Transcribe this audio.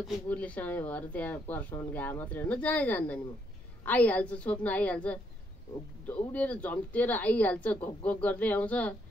कुकुरले समय भएर त्यहाँ पर्साउनु गए मात्रै होइन, जहीँ जान्दैन म। आइहाल्छ, छोप्न आइहाल्छ, दौडेर झम्टेर आइहाल्छ, घक घक गर्दै आउँछ।